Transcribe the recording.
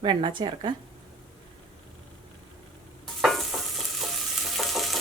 വെണ്ണ ചേർക്കാം.